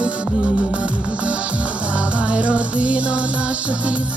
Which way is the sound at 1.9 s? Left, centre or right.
Right.